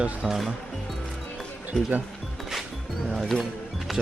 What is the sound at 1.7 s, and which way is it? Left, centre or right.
Speech, right.